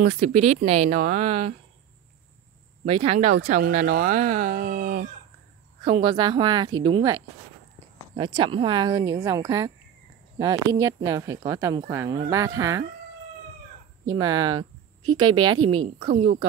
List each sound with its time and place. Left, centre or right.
0.0 s speech: right
2.8 s speech: right
5.9 s speech: centre
8.4 s speech: centre
14.0 s speech: centre